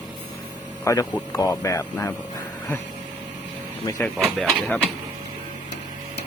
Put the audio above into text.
เขาจะขุดก่อแบบนะครับ ไม่ใช่ก่อแบบนะครับ